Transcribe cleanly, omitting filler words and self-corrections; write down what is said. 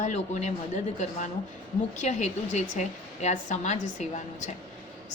લોકોને મદદ કરવાનો મુખ્ય હેતુ જે છે એ આ સમાજ સેવાનો છે.